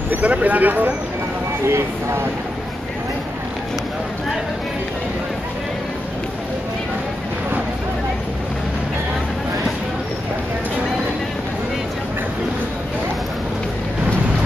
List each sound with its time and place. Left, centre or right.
0.1 s speech: right
1.7 s speech: right